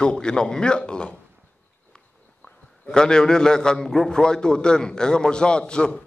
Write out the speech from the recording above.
Tuk in awm miah lo. Kan unit leh kan group hruaitu ten engemaw zat chu.